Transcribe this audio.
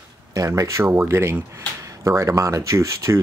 and make sure we're getting the right amount of juice to